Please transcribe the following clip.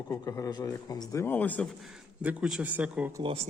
Упаковка гаража, як вам здавалося б, де куча всякого класного.